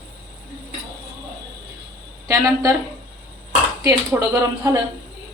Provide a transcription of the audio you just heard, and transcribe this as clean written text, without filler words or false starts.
त्यानंतर तेल थोडं गरम झालं.